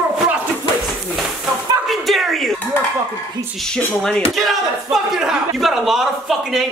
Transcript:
Throw Frosted Flakes at me. How fucking dare you? You're a fucking piece of shit millennial. Get out of the fucking house! You got a lot of fucking anger.